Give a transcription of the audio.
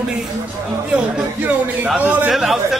You don't need all that. I was telling.